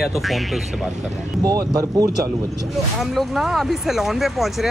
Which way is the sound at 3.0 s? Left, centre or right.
Centre.